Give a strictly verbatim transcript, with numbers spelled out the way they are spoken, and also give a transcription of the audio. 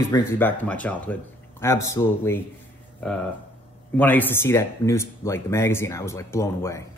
Brings me back to my childhood. Absolutely. Uh, when I used to see that news, like the magazine, I was like blown away.